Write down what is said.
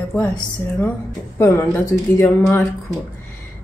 Può essere, no? Poi ho mandato il video a Marco.